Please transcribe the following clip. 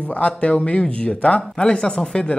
Até o meio-dia, tá? Na legislação federal,